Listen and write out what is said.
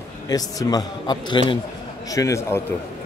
Esszimmer abtrennen. Schönes Auto.